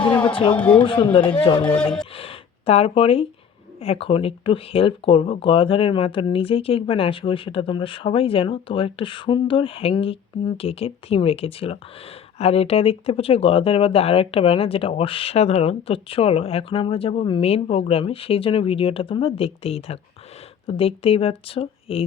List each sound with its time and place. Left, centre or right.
0.3 s speech: left
0.5 s speech: centre
0.8 s speech: centre